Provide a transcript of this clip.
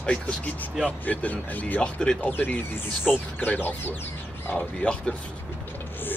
Uitgeskiet. Weet, en die jagter het altyd die skuld gekry daarvoor. Die jagter.